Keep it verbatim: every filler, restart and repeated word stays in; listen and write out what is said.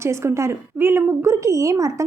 చేసుకుంటారు. వీళ్ళ ముగ్గురికి ఏం అర్థం.